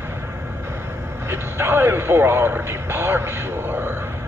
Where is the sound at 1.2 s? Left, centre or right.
Right.